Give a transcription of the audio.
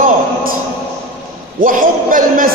وحب.